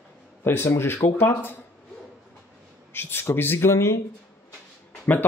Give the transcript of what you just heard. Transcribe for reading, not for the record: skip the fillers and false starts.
Tady se můžeš koupat. Všecko vyziglený. Metal.